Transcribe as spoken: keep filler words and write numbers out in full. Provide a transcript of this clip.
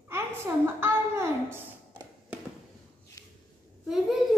And some almonds. We will